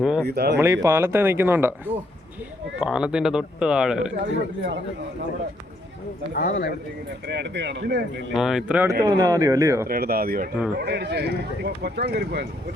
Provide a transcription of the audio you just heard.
നമ്മൾ ഈ പാലത്തെ നിൽക്കുന്നുണ്ടാ, പാലത്തിന്റെ തൊട്ട് താഴെ വരെ. ആ, ഇത്ര അടുത്ത് വന്ന ആദ്യം അല്ലയോ? ആദ്യമായിട്ട്.